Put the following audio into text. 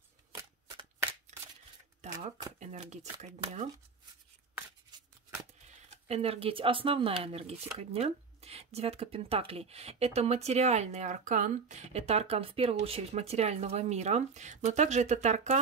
Так, энергетика дня. Основная энергетика дня. Девятка пентаклей. Это материальный аркан. Это аркан, в первую очередь, материального мира. Но также этот аркан